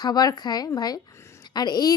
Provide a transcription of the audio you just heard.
খাবার খায় ভাই। আর এই।